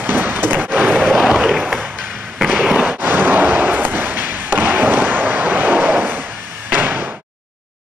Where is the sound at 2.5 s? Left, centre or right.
Right.